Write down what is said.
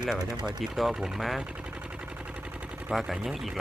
แล้วก็จั่งค่อยติดต่อผมมา ว่าก็ยังอีก